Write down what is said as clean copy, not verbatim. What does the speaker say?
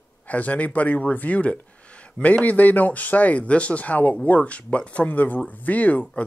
Has anybody reviewed it? Maybe they don't say this is how it works, but from the review or